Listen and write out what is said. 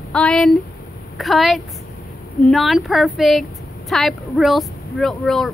Uncut, non-perfect type real, real, real.